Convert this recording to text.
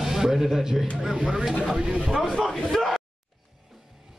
Brandon Hendry. That was fucking sick!